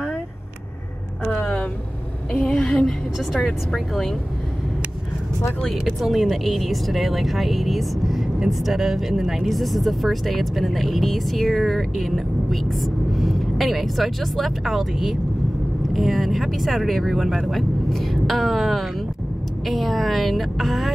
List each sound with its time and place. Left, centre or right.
2.3 s speech: centre
5.9 s speech: centre